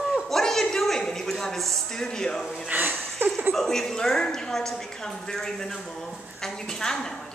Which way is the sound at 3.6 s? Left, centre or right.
Centre.